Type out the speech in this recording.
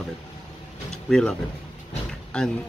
It. They love it. And